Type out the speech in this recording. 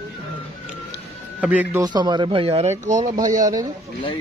अभी एक दोस्त हमारे भाई आ रहे हैं। कौन भाई आ रहे हैं?